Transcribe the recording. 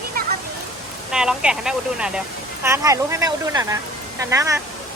นายลองแกะให้แม่อุดดูหน่อยเดี๋ยวมาถ่ายรูปให้แม่อุดดูหน่อยนะหันหน้ามา